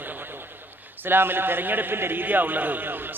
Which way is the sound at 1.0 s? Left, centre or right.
Right.